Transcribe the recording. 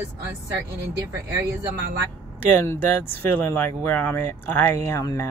Uncertain in different areas of my life. And that's feeling like where I'm at, I am now.